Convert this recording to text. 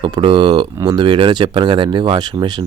ఇప్పుడు ముందు వీడియోలో చెప్పాను కదండి, వాషింగ్ మెషిన్.